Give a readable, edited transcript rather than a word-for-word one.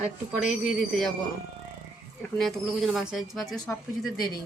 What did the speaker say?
আর একটু পরেই বিয়ে দিতে যাবো। এখন এতগুলো গুছানো বাকি আছে, আজকে সব কিছুতে দেরি।